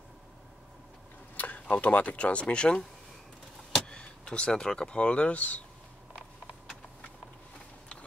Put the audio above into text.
Automatic transmission, two central cup holders.